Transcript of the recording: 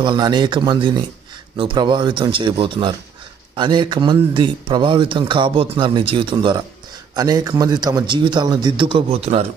వలన అనేక మందిని నువ్వు ప్రభావితం చేయబోతున్నారు. అనేక మంది ప్రభావితం కాబోతున్నారు నీ జీవితం ద్వారా. అనేక మంది తమ జీవితాలను దిద్దుకోబోతున్నారు.